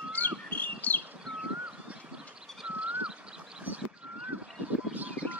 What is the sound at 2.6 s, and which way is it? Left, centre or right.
Bird, right.